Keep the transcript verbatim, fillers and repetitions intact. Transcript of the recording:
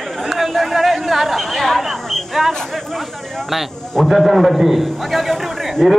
உச்சத்தன்பட்டி இரு.